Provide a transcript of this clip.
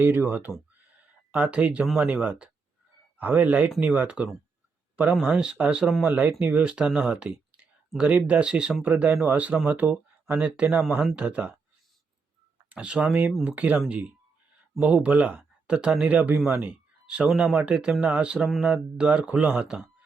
રહ્યું હતું. આ થઈ જમવાની વાત. હવે લાઇટની વાત કરું. પરમહંસ આશ્રમમાં લાઇટની વ્યવસ્થા ન હતી. ગરીબદાસી સંપ્રદાયનો આશ્રમ હતો અને તેના મહંત હતા સ્વામી મુખીરામજી. બહુ ભલા તથા નિરાભિમાની. સૌના માટે તેમના આશ્રમના દ્વાર ખુલ્લા હતા.